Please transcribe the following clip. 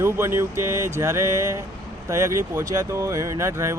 એવું બન્યું કે જ્યારે ત્યાં આગળ પહોંચ્યા તો એના ડ્રાઈવર.